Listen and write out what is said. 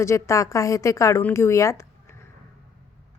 जे ताक आहे ते काढून घेऊयात.